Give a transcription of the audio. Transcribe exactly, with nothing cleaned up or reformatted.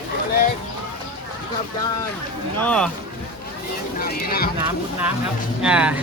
เล็ก ครับจาน โอ้ น้ำพุดน้ำครับ อ่า